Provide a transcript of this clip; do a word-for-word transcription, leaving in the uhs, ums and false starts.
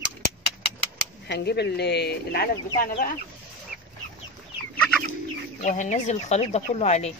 هنجيب العلف بتاعنا بقى وهننزل الخليط ده كله عليه.